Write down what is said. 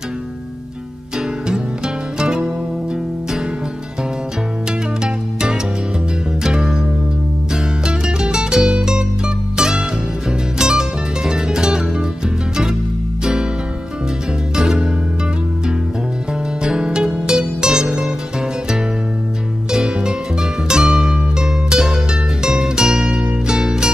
(no speech)